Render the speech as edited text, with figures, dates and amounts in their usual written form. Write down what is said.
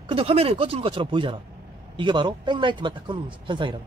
근데 화면은 꺼진 것처럼 보이잖아. 이게 바로 백라이트만 딱 끄는 현상이라고.